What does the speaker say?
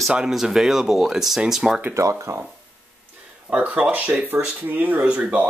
This item is available at saintsmarket.com. Our cross-shaped First Communion Rosary box